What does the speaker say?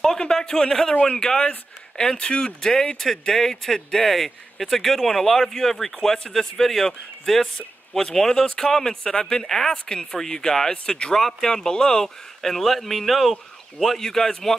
Welcome back to another one, guys. And today, it's a good one. A lot of you have requested this video. This was one of those comments that I've been asking for you guys to drop down below and let me know what you guys want.